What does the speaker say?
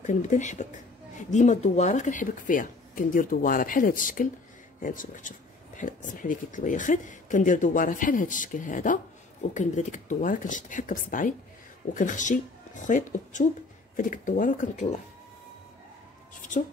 كنبدا نحبك ديما الدواره كنحبك فيها، كندير دواره بحال هذا الشكل، هانتوما كتشوف بحال، سمحوا لي كيطلع لي الخيط، كندير دواره بحال هذا الشكل هذا، وكنبدا ديك الدواره كنشد بحال هكا بصبعي وكنخشي الخيط والثوب في ديك الدواره وكنطلع. شفتوا؟